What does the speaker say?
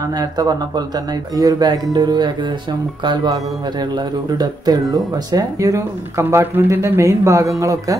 ഞാൻ നേരത്തെ പറഞ്ഞ പോലെ തന്നെ ഈ ഒരു ബാഗിന്റെ ഒരു ഏകദേശം മുക്കാൽ ഭാഗം വരെയുള്ള ഒരു ഡെപ്തേ ഉള്ളൂ. പക്ഷേ ഈ ഒരു കമ്പാർട്ട്മെന്റിന്റെ മെയിൻ ഭാഗങ്ങളൊക്കെ